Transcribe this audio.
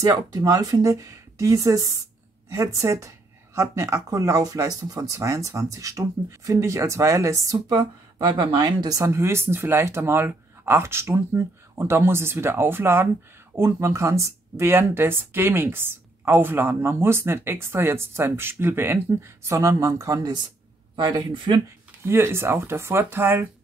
Sehr optimal finde. Dieses Headset hat eine Akkulaufleistung von 22 Stunden. Finde ich als Wireless super, weil bei meinem, das sind höchstens vielleicht einmal 8 Stunden und da muss es wieder aufladen und man kann es während des Gamings aufladen. Man muss nicht extra jetzt sein Spiel beenden, sondern man kann das weiterhin führen. Hier ist auch der Vorteil,